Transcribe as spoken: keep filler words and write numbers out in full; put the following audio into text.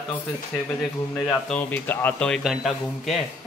हूँ, फिर छः बजे घूमने जाता हूँ, अभी आता हूँ एक घंटा घूम के।